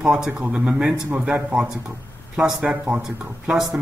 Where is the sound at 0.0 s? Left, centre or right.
Centre.